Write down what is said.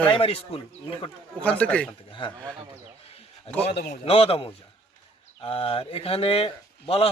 Primary school নিকট। ওখান থেকে? হ্যাঁ, ওখান থেকে। নওয়াদা মৌজা। আর এখানে বলা।